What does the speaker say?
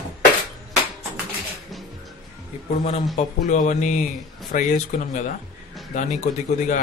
ఇప్పుడు మనం పప్పులు అవన్నీ ఫ్రై చేసుకున్నాం కదా, దాన్ని కొద్ది కొద్దిగా.